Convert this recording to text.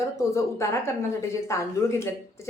तर तो जो उतारा करण्यासाठी जे तांदूळ घेतले त्याच्या